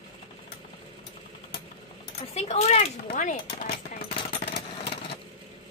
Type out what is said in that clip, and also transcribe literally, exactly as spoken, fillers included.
I think Odax won it last time.